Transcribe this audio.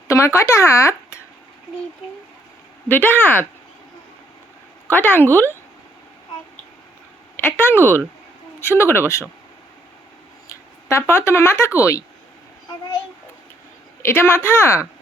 তোমার কয়টা হাত? দুইটা হাত। কয়টা আঙ্গুল? একটা আঙ্গুল। সুন্দর করে বসো। তারপর তোমার মাথা কই? এটা মাথা?